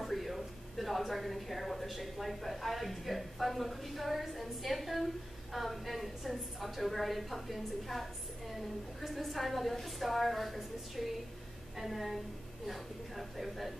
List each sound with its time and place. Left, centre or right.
0.0 s a woman's voice: centre